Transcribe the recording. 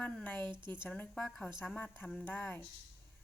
มั่นในจิตสำนึกว่าเขาสามารถทำได้